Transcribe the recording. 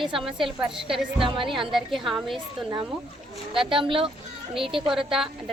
ఈ సమస్యలు పరిష్కరిస్తామని అందరికీ హామీ ఇస్తున్నాము. గతంలో నీటి కొరత,